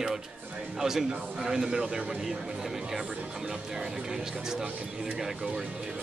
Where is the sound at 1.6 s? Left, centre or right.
Right.